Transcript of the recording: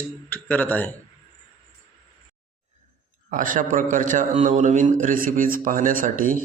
करत आहे. अशा प्रकारच्या नवनवीन रेसिपीज पाहण्यासाठी.